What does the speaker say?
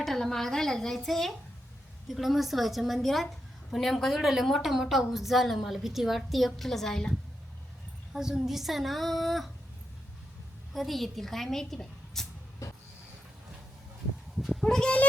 वाटायला माळ घालायला जायचंय तिकडं मस्त मंदिरात, पण नेमकं तिकडं लय मोठा मोठा ऊस झाला, मला भीती वाटते एकटीला जायला. अजून दिसेना, कधी येतील काय माहिती बाई. कुठे गेले?